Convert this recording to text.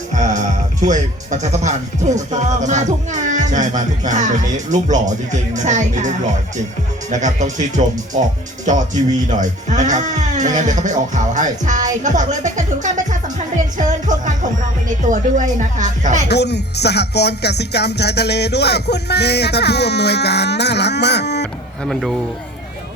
ช่วยประชาสัมพันธ์ ถูกต้องมาทุกงาน ใช่มาทุกงาน ค่ะ คนนี้รูปหล่อจริงๆนะครับ ใช่ค่ะ คนนี้รูปหล่อจริงนะครับ ต้องชื่นชมออกจอทีวีหน่อยนะครับไม่งั้นเดี๋ยวเขาไม่ออกข่าวให้ ใช่ก็บอกเลยเป็นการถือการประชาสัมพันธ์เรียนเชิญโครงการของเราไปในตัวด้วยนะคะ ครับ แต่ คุณสหกรณ์กสิกรรมชายทะเลด้วย ขอบคุณมาก นี่ท่าน นะคะ ผู้อำนวยการน่ารักมาก ให้มันดู